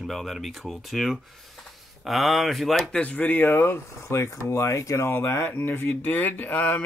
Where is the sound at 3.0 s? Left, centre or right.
Left.